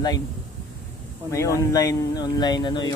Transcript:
Online. May online ano.